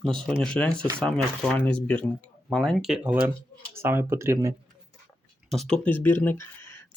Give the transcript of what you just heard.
На сьогоднішній день це самий актуальний збірник. Маленький, але самий потрібний. Наступний збірник.